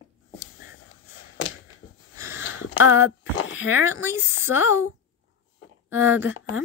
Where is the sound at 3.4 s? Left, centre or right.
Left.